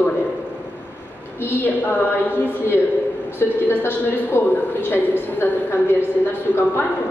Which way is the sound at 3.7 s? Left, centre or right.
Left.